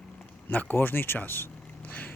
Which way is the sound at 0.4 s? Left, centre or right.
Left.